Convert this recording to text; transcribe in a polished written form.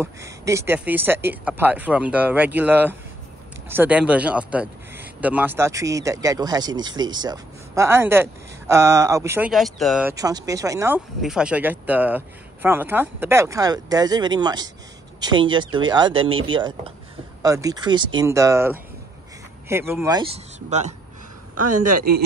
This definitely set it apart from the regular sedan version of the Mazda 3 that Jaecoo has in its fleet itself. But other than that, I'll be showing you guys the trunk space right now before I show you guys the front of the car. The back of the car, there isn't really much changes to it other than maybe a decrease in the headroom wise, but other than that, it